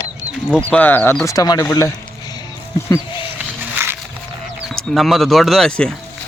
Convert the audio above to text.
ಬುಪ್ಪ ಅದೃಷ್ಟ ಮಾಡಿ ಬಿಡ್ಲೆ. ನಮ್ಮದು ದೊಡ್ಡದು ಆಸೆ.